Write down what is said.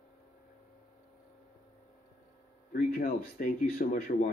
Greek Helps, thank you so much for watching.